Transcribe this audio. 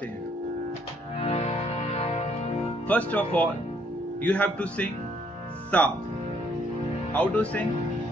First of all, you have to sing Sa. How to sing?